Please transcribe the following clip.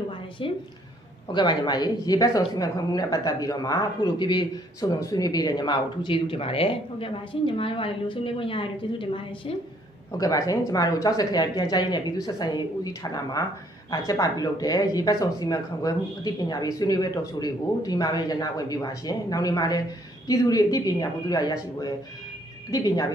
ပါတယ်ရှင် ။ဟုတ်ကဲ့ပါညီမရေရေဘက်စုံစီမံခန့်ခွဲမှုနဲ့ပတ်သက်ပြီးတော့မှအခုလိုပြပြစုံစုံဆွေးနွေးပေးတဲ့ညီမကိုအထူးကျေးဇူးတင်ပါတယ် ။ဟုတ်ကဲ့ပါရှင်ညီမတို့ကလည်းလူဆွေးနွေးခွင့်ရတဲ့အတွက်ကျေးဇူးတင်ပါတယ်ရှင် ။ဟုတ်ကဲ့ပါရှင်ကျမတို့ကျောက်ဆည်ခရိုင်ပြန်ကြားရေးနဲ့ပြည်သူ့ဆက်ဆံရေးဦးစီးဌာနမှာကျင်းပပြုလုပ်တဲ့ရေဘက်စုံစီမံခန့်ခွဲမှုအသိပညာပေးဆွေးနွေးပွဲတော်ရှိုးလေးကိုဒီမှာပဲရပ်နားခွင့်ပြုပါရှင်။နောက်နေ့မှလည်းပြည်သူတွေအသိပညာဗဟုသုတရရှိပွဲအသိပညာပေး။